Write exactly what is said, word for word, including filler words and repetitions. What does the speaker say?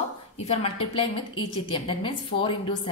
If you are multiplying with each term, that means four into seven.